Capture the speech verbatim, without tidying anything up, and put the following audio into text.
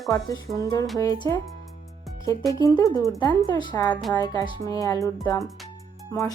কত সুন্দর হয়েছে, খেতে কিন্তু দুর্দান্ত স্বাদ হয় কাশ্মীরি আলুর দম।